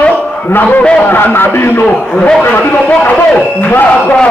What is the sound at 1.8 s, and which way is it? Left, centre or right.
Speech, centre.